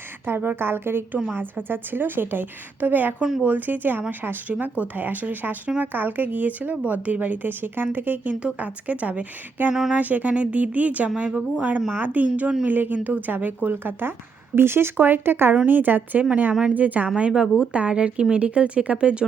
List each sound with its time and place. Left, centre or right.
0.3 s a woman's voice: right
8.3 s a woman's voice: right
14.5 s a woman's voice: right
17.2 s a woman's voice: centre